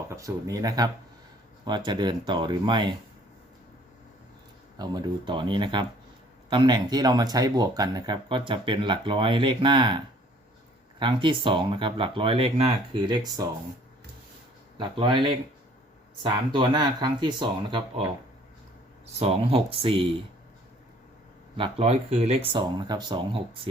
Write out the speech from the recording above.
กับสูตรนี้นะครับ ว่าจะเดินต่อหรือไม่ เรามาดูต่อนี้นะครับตำแหน่งที่เรามาใช้บวกกันนะครับ ก็จะเป็นหลักร้อยเลขหน้า ครั้งที่2นะครับ หลักร้อยเลขหน้าคือเลข 2 หลักร้อยเลข 3 ตัวหน้าครั้งที่2นะครับออก 2 6 4 หลักร้อยคือเลข2นะครับ 2 6